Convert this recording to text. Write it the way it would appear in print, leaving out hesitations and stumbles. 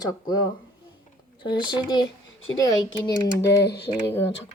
작고요. 저는 CD가 있긴 있는데 CD가